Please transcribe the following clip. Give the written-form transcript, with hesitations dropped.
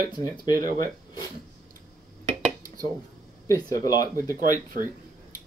Expecting it to be a little bit sort of bitter, but like with the grapefruit.